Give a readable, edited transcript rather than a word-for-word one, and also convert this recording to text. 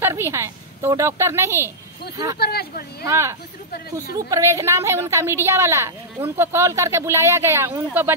भी हैं तो डॉक्टर नहीं, हाँ, खुसरू परवेज नाम है उनका, मीडिया वाला, उनको कॉल करके बुलाया गया, उनको।